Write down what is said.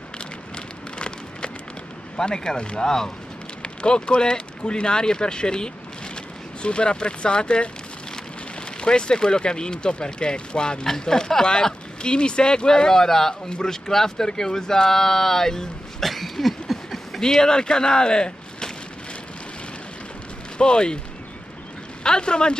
Pane carasau. Coccole culinarie per Cherie, super apprezzate. Questo è quello che ha vinto, perché qua ha vinto. Qua chi mi segue? Allora, un bushcrafter che usa il... Via dal canale. Poi, altro mangiare.